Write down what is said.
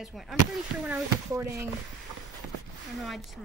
I'm pretty sure when I was recording, I know I just.